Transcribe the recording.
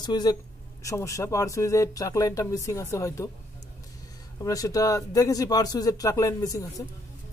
সুইচের সমস্যা, পাওয়ার সুইচের ট্র্যাক লাইনটা মিসিং আছে হয়তো, আমরা সেটা দেখেছি, পাওয়ার সুইচের track line missing আছে।